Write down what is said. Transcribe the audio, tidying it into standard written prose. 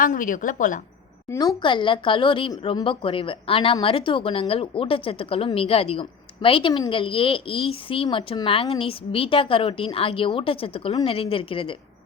வாங்க வீடியோக்குள்ளே போகலாம். நூக்கல்ல கலோரி ரொம்ப குறைவு. ஆனால் மருத்துவ குணங்கள், ஊட்டச்சத்துக்களும் மிக அதிகம். வைட்டமின்கள் ஏ, இ, சி மற்றும் manganese, beta carotene ஆகிய ஊட்டச்சத்துக்களும் நிறைந்திருக்கிறது.